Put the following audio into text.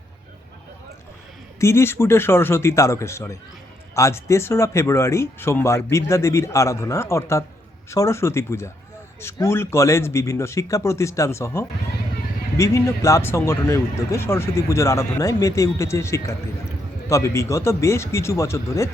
30 ফুটের সরস্বতী তারকেশ্বরে। আজ 3রা ফেব্রুয়ারি সোমবার বিদ্যাদেবীর আরাধনা অর্থাৎ সরস্বতী পূজা। স্কুল, কলেজ, বিভিন্ন শিক্ষা প্রতিষ্ঠান সহ বিভিন্ন ক্লাব সংগঠনের উদ্যোগে সরস্বতী পুজোর আরাধনায় মেতে উঠেছে শিক্ষার্থীরা। তবে বিগত বেশ কিছু বছর ধরে।